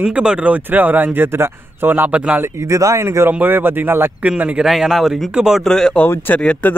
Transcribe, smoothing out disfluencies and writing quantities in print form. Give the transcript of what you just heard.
Incubator வச்சுட்டு ஒரு 5 எடுத்துட்டேன். ஸோ 44. இதுதான் எனக்கு ரொம்பவே பார்த்தீங்கன்னா லக்குன்னு நினைக்கிறேன். ஏன்னா ஒரு இன்குபேட்டர் வவுச்சர் எடுத்தது.